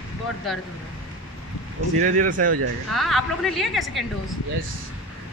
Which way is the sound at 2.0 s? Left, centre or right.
Right.